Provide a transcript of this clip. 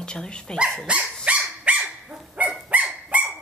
Each other's faces.